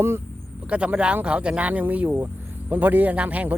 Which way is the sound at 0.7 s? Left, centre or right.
Centre.